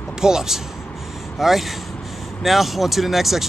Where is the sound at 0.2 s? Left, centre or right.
Centre.